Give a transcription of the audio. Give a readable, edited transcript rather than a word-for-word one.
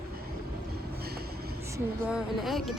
Şimdi böyle gidelim.